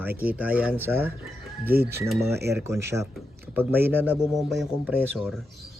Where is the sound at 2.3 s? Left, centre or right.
Right.